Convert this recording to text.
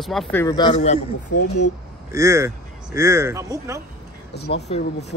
That's my favorite battle rapper before Mook. Yeah. Not Mook, no. That's my favorite before.